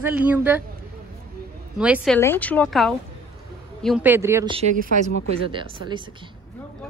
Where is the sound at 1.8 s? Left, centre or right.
Centre.